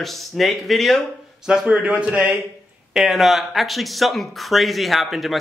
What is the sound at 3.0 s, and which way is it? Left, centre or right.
Speech, centre.